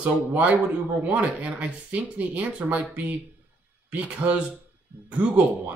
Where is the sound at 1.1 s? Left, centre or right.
Right.